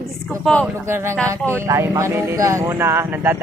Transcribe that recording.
Ito po ang lugar ng aking Tayo mamili din manugang. muna.